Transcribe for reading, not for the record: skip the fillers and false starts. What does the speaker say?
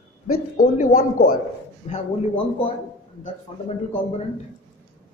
With only one coil. We have only one coil, and that's fundamental component.